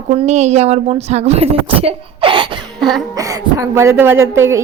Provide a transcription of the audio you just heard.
ঠাকুর নিয়ে এই যে আমার বোন শাঁখ বাজাচ্ছে, শাঁখ বাজাতে বাজাতে।